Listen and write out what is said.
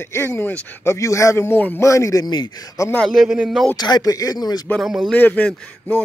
Ignorance of you having more money than me. I'm not living in no type of ignorance, but I'm a living knowing.